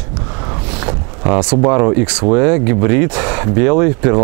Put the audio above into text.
Subaru XV, гибрид, белый,